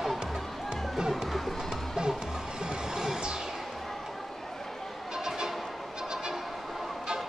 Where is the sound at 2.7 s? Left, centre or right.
Centre.